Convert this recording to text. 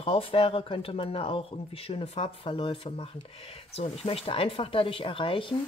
Drauf wäre, könnte man da auch irgendwie schöne Farbverläufe machen. So, und ich möchte einfach dadurch erreichen,